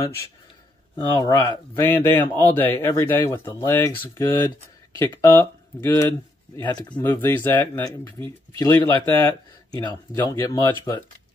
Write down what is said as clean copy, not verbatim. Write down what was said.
All right, Van Damme all day, every day with the legs, good. Kick up, good. You have to move these back. Now, if you leave it like that, you know, don't get much, but